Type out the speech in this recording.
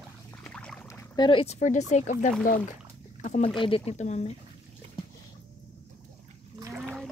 Pero it's for the sake of the vlog. Ako mag-edit nito mamaya. Yan.